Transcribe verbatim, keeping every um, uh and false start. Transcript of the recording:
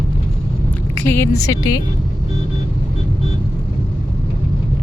Clean city.